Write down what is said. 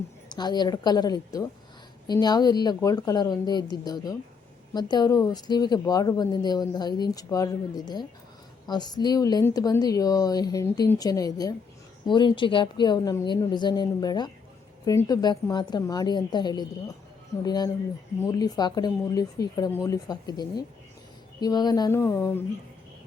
ಅದು ಎರಡು ಕಲರಲ್ಲಿತ್ತು, ಇನ್ಯಾವುದೂ ಇಲ್ಲ, ಗೋಲ್ಡ್ ಕಲರ್ ಒಂದೇ ಇದ್ದಿದ್ದು ಅದು. ಮತ್ತು ಅವರು ಸ್ಲೀವಿಗೆ ಬಾರ್ಡ್ರ್ ಬಂದಿದೆ, ಒಂದು 5 ಇಂಚ್ ಬಾರ್ಡ್ರ್ ಬಂದಿದೆ. ಆ ಸ್ಲೀವ್ ಲೆಂತ್ ಬಂದು 8 ಇಂಚೇನೋ ಇದೆ. 3 ಇಂಚು ಗ್ಯಾಪ್ಗೆ ಅವ್ರು ನಮಗೇನು ಡಿಸೈನ್ ಏನು ಬೇಡ, ಫ್ರಂಟು ಬ್ಯಾಕ್ ಮಾತ್ರ ಮಾಡಿ ಅಂತ ಹೇಳಿದರು. ನೋಡಿ, ನಾನು 3 ಲೀಫ್ ಆ ಕಡೆ 3 ಲೀಫು, ಈ ಕಡೆ 3 ಲೀಫ್ ಹಾಕಿದ್ದೀನಿ. ಇವಾಗ ನಾನು.